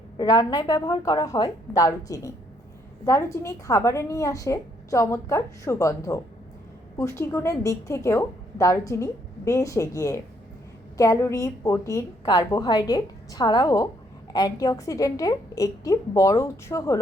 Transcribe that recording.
রান্নায় ব্যবহার করা হয় দারুচিনি। দারুচিনি খাবারে নিয়ে আসে চমৎকার সুগন্ধ। পুষ্টিগুণের দিক থেকেও দারুচিনি বেশ এগিয়ে। Calorie, protein, carbohydrate ছাড়াও অ্যান্টিঅক্সিডেন্টের একটি বড় উৎস হলো।